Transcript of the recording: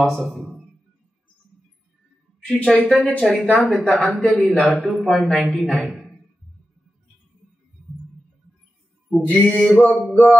Philosophy. Sri Chaitanya Charitamrita Antya Lila 2.99. জীবজ্ঞ।